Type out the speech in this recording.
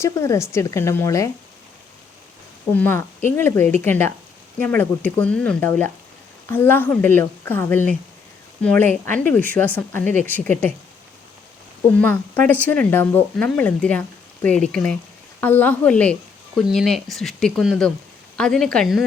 കുറച്ചൊക്കെ ഒന്ന് റെസ്റ്റ് എടുക്കണ്ട മോളെ. ഉമ്മ, നിങ്ങൾ പേടിക്കണ്ട, നമ്മളെ കുട്ടിക്കൊന്നും ഉണ്ടാവില്ല. അള്ളാഹുണ്ടല്ലോ കാവലിന്. മോളെ, എന്റെ വിശ്വാസം അന്നെ രക്ഷിക്കട്ടെ. ഉമ്മ, പടച്ചോനുണ്ടാകുമ്പോൾ നമ്മളെന്തിനാ പേടിക്കണേ? അള്ളാഹു അല്ലേ കുഞ്ഞിനെ സൃഷ്ടിക്കുന്നതും അതിന് കണ്ണ്.